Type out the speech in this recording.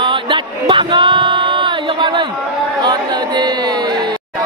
ដាច់បាំងហើយយកបានវិញអត់លើទេ។